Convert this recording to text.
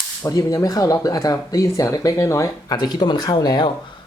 บางทีมันยังไม่เข้าล็อกหรืออาจจะได้ยินเสียงเล็กๆน้อยๆอาจจะคิดว่ามันเข้าแล้ว